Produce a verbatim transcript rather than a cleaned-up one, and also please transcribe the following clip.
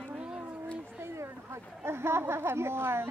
Oh, stay there and hug. I'm warm.